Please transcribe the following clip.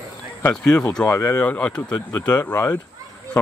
That's a beautiful drive out here. I took the dirt road.